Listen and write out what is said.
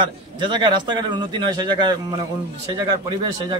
যে জায়গায় রাস্তাঘাটের উন্নতি নয় সেই জায়গায় মানে সেই জায়গার পরিবেশ, সেই জায়গায়।